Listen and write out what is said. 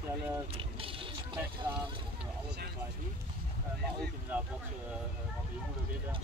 Vertellen, in gesprek gaan over alles wat wij doen. Maar ook inderdaad wat de jongeren willen.